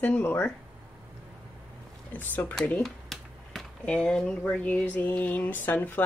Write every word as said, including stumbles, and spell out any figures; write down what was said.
And More. It's so pretty. And we're using sunflower.